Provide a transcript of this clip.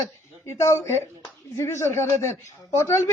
এটাও বিজেপি সরকারে দের। অটল।